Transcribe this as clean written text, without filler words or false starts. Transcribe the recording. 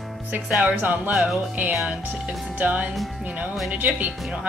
6 hours on low and it's done, you know, in a jiffy. You don't have